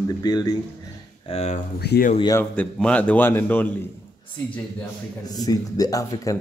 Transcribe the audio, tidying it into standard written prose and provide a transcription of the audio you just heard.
In the building. Here we have the one and only CJ the African The African.